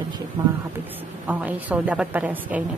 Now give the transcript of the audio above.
Mga kapiksi. Okay, so dapat parehas kayo.